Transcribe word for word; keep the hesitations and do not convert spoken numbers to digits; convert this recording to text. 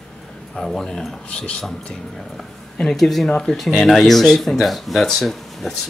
I want to say something. Uh, And it gives you an opportunity and I to say things. use that. That's it. That's.